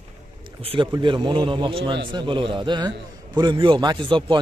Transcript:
Ustiga pul berib mononi olmoqchiman desa bo'laveradi, ha? Pulim yo'q, Matiz olib.